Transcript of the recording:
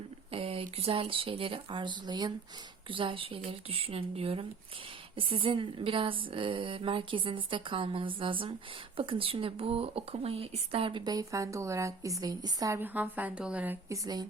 Güzel şeyleri arzulayın, güzel şeyleri düşünün diyorum. Sizin biraz merkezinizde kalmanız lazım. Bakın şimdi bu okumayı ister bir beyefendi olarak izleyin, ister bir hanımefendi olarak izleyin.